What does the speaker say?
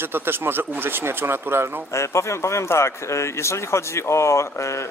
Że to też może umrzeć śmiercią naturalną? Powiem tak, jeżeli chodzi o